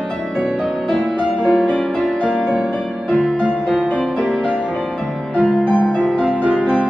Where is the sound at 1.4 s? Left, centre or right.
Right.